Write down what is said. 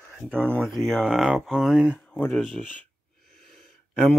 Done with the Alpine. What is this?